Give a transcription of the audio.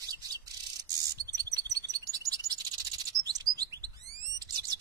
(no speech)